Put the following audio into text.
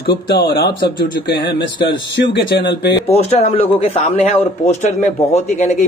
गुप्ता और आप सब जुड़ चुके हैं मिस्टर शिव के चैनल पे। पोस्टर हम लोगों के सामने है और पोस्टर में बहुत ही कहने की।